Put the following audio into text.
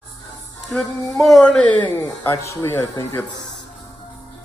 Good morning! Actually, I think it's